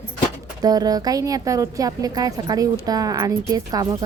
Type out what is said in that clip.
तर काही नाही, आता रोजचे आपले काय सकाळी उठा आणि तेच कामं.